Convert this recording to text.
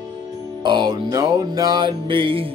Oh, no, not me.